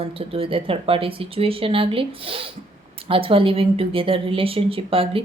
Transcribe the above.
ಅಂಥದ್ದು ಇದೆ. Third party situation ಆಗಲಿ ಅಥವಾ living together relationship ಆಗಲಿ.